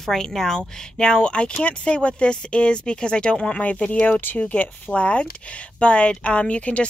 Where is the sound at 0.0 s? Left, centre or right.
Centre; by 4.2 s left.